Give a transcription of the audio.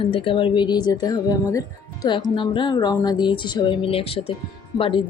এখান থেকে আবার বেরিয়ে যেতে হবে আমাদের। তো এখন আমরা রওনা দিয়েছি সবাই মিলে একসাথে বাড়ির।